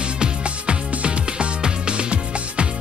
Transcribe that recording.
(no speech)